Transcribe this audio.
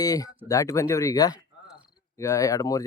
ದಾಟಿ ಬಂದೇವ್ರಿ ಈಗ. ಈಗ 2-3.